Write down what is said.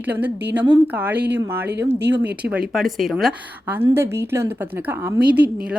வீட்டில் வந்து தினமும் காலையிலையும் மாலையிலும் தீபம் ஏற்றி வழிபாடு செய்கிறவங்கள அந்த வீட்டில் வந்து பார்த்தீங்கன்னாக்கா அமைதி நில.